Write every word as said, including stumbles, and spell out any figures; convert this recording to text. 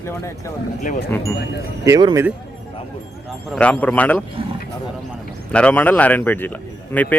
మ్మ్. ఏ ఊరు మీది? రాంపూర్ మండలం, నర్వ మండలం, నారాయణపేట జిల్లా. మీ పేరు?